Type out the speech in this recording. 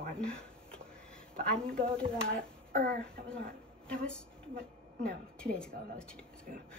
But I didn't go to that, or that was not, that was, what, no, 2 days ago. That was 2 days ago.